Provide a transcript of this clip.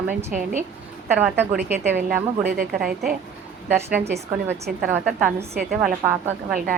Comment చేయండి. తర్వాత గుడికి అయితే వెళ్ళాము. గుడి దగ్గర అయితే దర్శనం చేసుకొని వచ్చిన తర్వాత తనుశ్రీ అయితే వాళ్ళ పాప వాళ్ళ.